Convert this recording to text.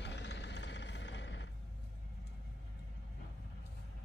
(no speech)